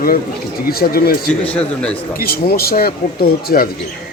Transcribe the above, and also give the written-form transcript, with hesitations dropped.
চিকিৎসার জন্য এসেছিলেন? চিকিৎসার জন্য ইসলাম। কি সমস্যায় পড়তে হচ্ছে আজকে?